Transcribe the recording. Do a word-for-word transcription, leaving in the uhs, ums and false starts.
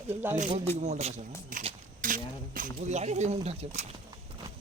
বৌদিকে মোবাইলটা কাছে, হ্যাঁ, বৌদি আগে থেকে মুখ ঢাকছে।